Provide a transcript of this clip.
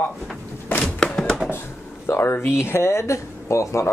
And the RV head, well, not